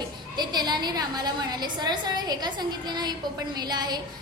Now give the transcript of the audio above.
ते तेलानी रामाला म्हणाले, सरळ सरळ हे का सांगितले नाही पोपट मेला आहे?